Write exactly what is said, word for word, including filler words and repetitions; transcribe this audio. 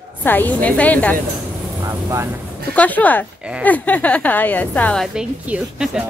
Saa hii unaweza enda? Hapana. Uko sure? Eh. Haya, sawa, thank you.